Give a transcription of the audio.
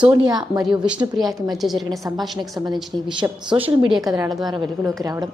సోనియా మరియు విష్ణుప్రియకి మధ్య జరిగిన సంభాషణకు సంబంధించిన ఈ విషయం సోషల్ మీడియా కథనాల ద్వారా వెలుగులోకి రావడం.